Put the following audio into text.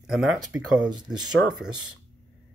And that's because the surface